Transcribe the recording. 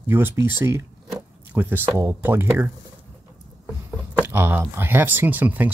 USB-C with this little plug here. I have seen some things.